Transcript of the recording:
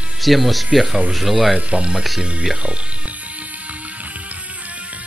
Всем успехов желает вам Максим Вехов.